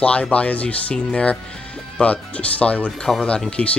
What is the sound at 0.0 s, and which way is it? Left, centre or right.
Speech, left.